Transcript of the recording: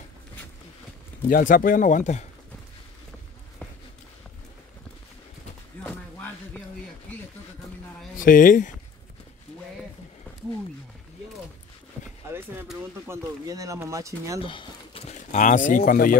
Ya el sapo ya no aguanta. Dios me guarde, viejo, y aquí le toca caminar a ella. Sí. Uy, Dios. A veces me pregunto cuando viene la mamá chineando. Ah, sí, cuando lleva.